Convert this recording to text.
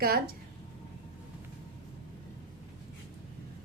কাজ।